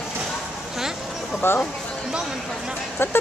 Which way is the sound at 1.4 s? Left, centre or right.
Left.